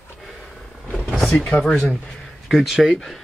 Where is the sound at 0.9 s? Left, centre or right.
Centre.